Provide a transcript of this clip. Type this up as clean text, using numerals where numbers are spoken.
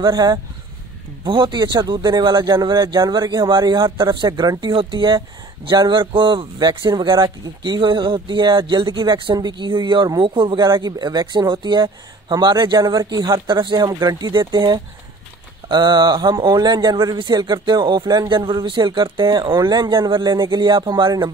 है, बहुत ही अच्छा दूध देने वाला जानवर है। जानवर की हमारी हर तरफ से गारंटी होती है। जानवर को वैक्सीन वगैरह की हुई होती है, जल्द की वैक्सीन भी की हुई है और मुंह खुर वगैरह की वैक्सीन होती है। हमारे जानवर की हर तरफ से हम गारंटी देते हैं। हम ऑनलाइन जानवर भी सेल करते हैं, ऑफलाइन जानवर भी सेल करते हैं। ऑनलाइन जानवर लेने के लिए आप हमारे नंबर।